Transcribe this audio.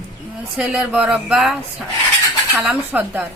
ছেলের বড় আব্বা সালাম সর্দার।